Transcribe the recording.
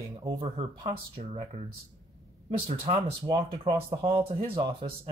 Over her posture records. Mr. Thomas walked across the hall to his office.